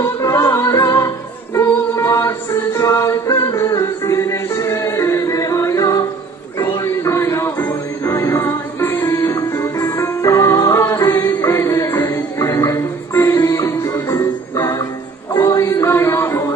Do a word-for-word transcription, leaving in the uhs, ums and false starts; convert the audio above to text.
Çocuklara. Uğurlarsın şarkımız güneşe ve aya. Oynaya oynaya gelin çocuklar, el ele el ele gelin çocuklar. Oynaya.